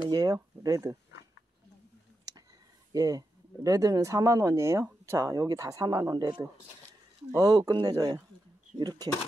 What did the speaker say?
얘요? 레드. 예, 레드는 4만원이에요. 자, 여기 다 4만원 레드. 어우, 끝내줘요. 이렇게.